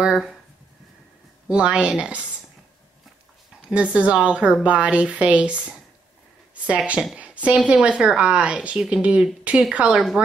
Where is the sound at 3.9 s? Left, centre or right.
Centre.